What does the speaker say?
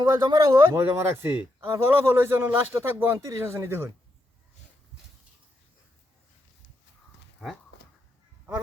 Mobile জমা রাখুন। Mobile জমা রাখছি। আমার ফলাফল হয়েছে, লাস্টে থাকবো 30 আছে নি দেখুন। হ্যাঁ। আমার।